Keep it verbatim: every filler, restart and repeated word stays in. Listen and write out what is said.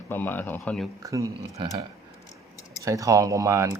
ประมาณสองข้อนิ้วครึ่งนะฮะ ใช้ทองประมาณ